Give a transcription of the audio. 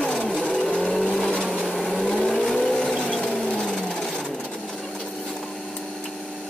(no speech)